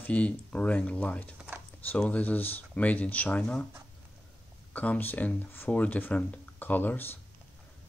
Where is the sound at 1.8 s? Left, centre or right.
Centre.